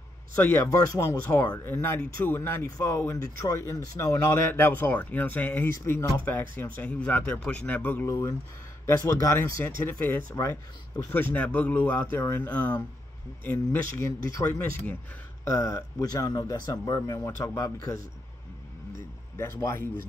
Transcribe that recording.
So yeah, verse 1 was hard. In 92 and 94 in Detroit in the snow and all that, that was hard. You know what I'm saying? And he's speaking all facts, you know what I'm saying? He was out there pushing that boogaloo, and that's what got him sent to the feds, right? It was pushing that boogaloo out there in Michigan, Detroit, Michigan. Which I don't know if that's something Birdman want to talk about, because that's why he was